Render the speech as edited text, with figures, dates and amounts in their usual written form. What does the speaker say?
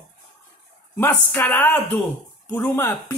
mascarado por uma